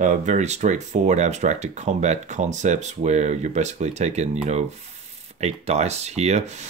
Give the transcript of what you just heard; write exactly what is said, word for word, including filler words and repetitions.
Uh, very straightforward abstracted combat concepts where you're basically taking, you know, eight dice here.